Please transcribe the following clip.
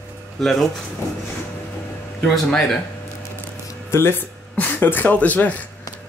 Let op. Jongens en meiden. De lift. Het geld is weg.